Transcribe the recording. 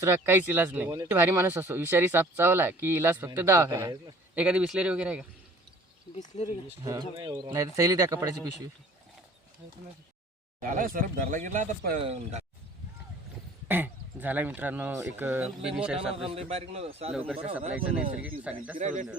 दुसरा काहीच इलाज नाही. भारी माणूस असो, विषारी साप चावला की इलाज फक्त दवाखाना. एखादी बिसलेरी वगैरे आहे का? बिसलेरी. नाही तर थैली द्या, कपड्याची पिशवी. झाला सरप धरला गेला आता. झाला मित्रांनो, एक बिनविषारी साप. बारीक. लवकरच्या सापलायचं नैसर्गिक सानिध्यात सोडून द्या.